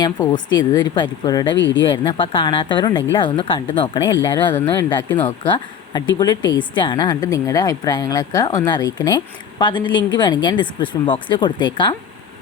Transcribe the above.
ഞാൻ പോസ്റ്റ് ചെയ്തത് ഒരു പരിപ്പുവടയുടെ വീഡിയോ ആയിരുന്നു. അപ്പോൾ കാണാത്തവരുണ്ടെങ്കിൽ അതൊന്ന് കണ്ടു നോക്കണേ. എല്ലാവരും അതൊന്ന് ഉണ്ടാക്കി നോക്കുക. അടിപൊളി ടേസ്റ്റാണ്. അതുകൊണ്ട് നിങ്ങളുടെ അഭിപ്രായങ്ങളൊക്കെ ഒന്ന് അറിയിക്കണേ. അപ്പോൾ അതിന്റെ ലിങ്ക് വേണമെങ്കിൽ ഞാൻ ഡിസ്ക്രിപ്ഷൻ ബോക്സിൽ കൊടുത്തേക്കാം.